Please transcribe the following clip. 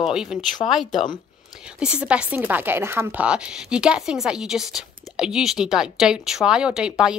Or even tried them. This is the best thing about getting a hamper. You get things that you just usually like don't try or don't buy.